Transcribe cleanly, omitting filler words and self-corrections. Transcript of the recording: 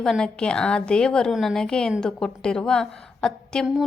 ಜೀವನಕ್ಕೆ ಆ ದೇವರು ನನಗೆ ಎಂದು ಕೊಟ್ಟಿರುವ ಅತ್ಯಮೂಲ್ಯ.